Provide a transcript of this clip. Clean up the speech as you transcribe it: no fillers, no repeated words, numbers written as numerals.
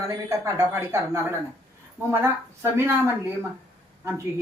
नाही, मी काय फाडाफाडी करणार नाही. मग मला समीना म्हणली, मग आमची ही.